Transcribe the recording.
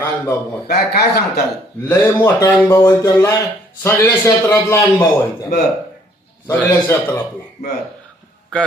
अनुभव मोठा. काय काय सांगताल? लय मोठा अनुभव आहे त्यांना, सगळ्या क्षेत्रातला अनुभव आहे त्यांना. सगळ्या क्षेत्रातला. बर. का?